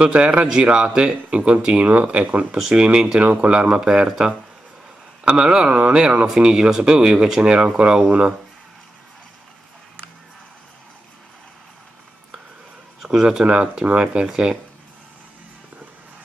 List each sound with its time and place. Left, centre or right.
0.0 s speech: right
1.9 s speech: right
2.5 s speech: centre
13.0 s speech: centre